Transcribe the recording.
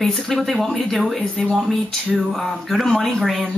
Basically what they want me to do is they want me to go to MoneyGram.